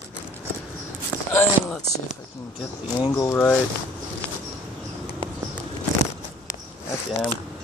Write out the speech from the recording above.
And let's see if I can get the angle right. God damn.